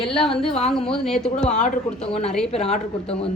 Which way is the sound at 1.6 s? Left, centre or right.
Left.